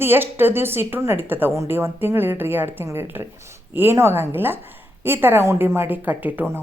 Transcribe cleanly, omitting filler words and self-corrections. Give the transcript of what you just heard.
ಎಷ್ಟು ದಿವ್ಸ ಇಟ್ಟರು ನಡೀತದೆ ಉಂಡೆ. ಒಂದು ತಿಂಗಳು ಇಡ್ರಿ, 2 ತಿಂಗಳು ಇಡ್ರಿ, ಏನೂ ಆಗಂಗಿಲ್ಲ. ಈ ಥರ ಉಂಡೆ ಮಾಡಿ ಕಟ್ಟಿಟ್ಟು ನಾವು.